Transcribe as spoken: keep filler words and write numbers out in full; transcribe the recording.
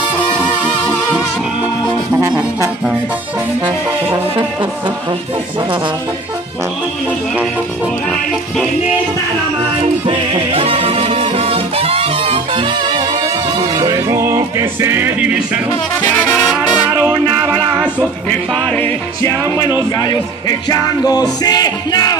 Por ahí viene el amante. Luego que se divisaron, se agarraron a balazos, que parecían buenos gallos, echándose la